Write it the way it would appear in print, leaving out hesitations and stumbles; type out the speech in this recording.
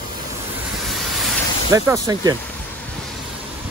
Let that sink in.